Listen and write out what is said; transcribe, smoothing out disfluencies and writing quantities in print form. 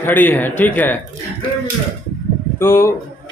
खड़ी है, ठीक है। तो।